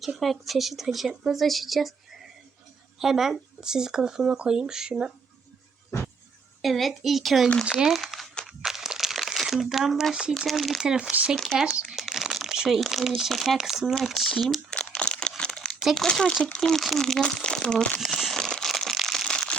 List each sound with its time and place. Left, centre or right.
0.2 s speech: centre
3.0 s speech: centre
6.6 s speech: centre
7.9 s crumpling: centre
9.7 s speech: centre
11.1 s speech: centre
14.0 s speech: centre
14.7 s crumpling: centre
15.8 s speech: centre
16.0 s speech: centre
16.6 s speech: centre
18.0 s crumpling: centre
18.7 s crushing: centre